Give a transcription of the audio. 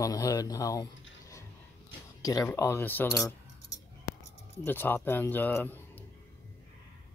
On the hood, I'll get all this other, the top end.